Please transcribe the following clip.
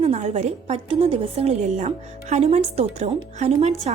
നാൾ വരെ പറ്റുന്ന ദിവസങ്ങളിലെല്ലാം ഹനുമാൻ സ്തോത്രവും ഹനുമാൻ